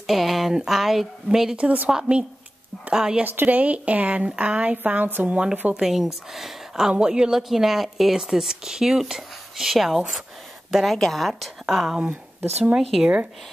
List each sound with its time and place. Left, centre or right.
0.0 s speech: centre
1.6 s speech: right
3.3 s speech: right
5.3 s speech: centre
5.8 s speech: centre
6.9 s speech: centre
12.1 s speech: right